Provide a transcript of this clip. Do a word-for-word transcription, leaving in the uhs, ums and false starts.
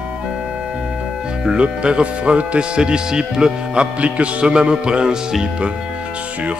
Le père Freud et ses disciples appliquent ce même principe sur